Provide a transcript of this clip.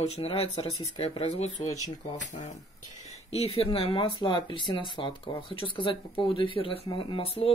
Очень нравится, российское производство, очень классное. И эфирное масло апельсина сладкого. Хочу сказать по поводу эфирных маслов.